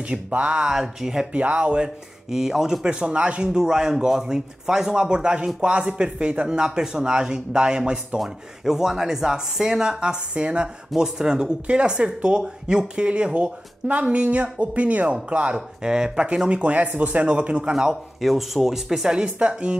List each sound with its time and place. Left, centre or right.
0.4 s speech: right
0.7 s speech: centre
1.3 s speech: right
2.3 s speech: centre
2.9 s speech: right
3.4 s speech: centre
8.2 s speech: centre
13.0 s speech: right
15.5 s speech: centre
18.2 s speech: centre
19.3 s speech: right